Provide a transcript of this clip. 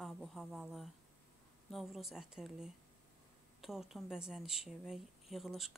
Abu-havalı, Novruz ətirli, tortun bəzənişi və yığılış.